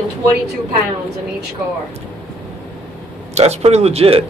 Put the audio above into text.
22 pounds in each car. That's pretty legit.